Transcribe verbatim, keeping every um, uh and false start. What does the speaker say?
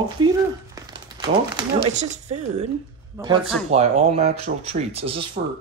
Feeder? Dog? No, it's just food. But Pet supply, all natural treats. Is this for?